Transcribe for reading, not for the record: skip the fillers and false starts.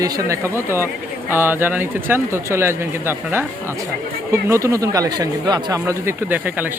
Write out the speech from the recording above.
দেখাবো। তো যারা নিতে চান তো চলে আসবেন কিন্তু আপনারা। আচ্ছা, খুব নতুন নতুন কালেকশন কিন্তু। আচ্ছা, আমরা যদি একটু দেখাই কালেকশন।